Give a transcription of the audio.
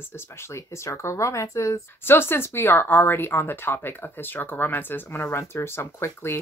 Especially historical romances. So since we are already on the topic of historical romances, I'm going to run through some quickly.